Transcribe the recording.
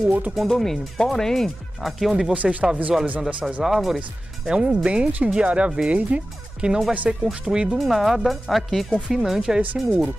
Outro condomínio. Porém, aqui onde você está visualizando essas árvores, é um dente de área verde que não vai ser construído nada aqui confinante a esse muro.